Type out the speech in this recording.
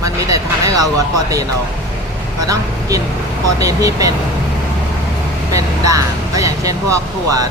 มันมีแต่ทำให้เราลดโปรตีนลง เราต้องกินโปรตีนที่เป็นด่างก็อย่างเช่นพวกถั่ว